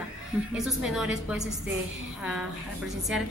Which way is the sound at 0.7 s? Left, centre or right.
Centre.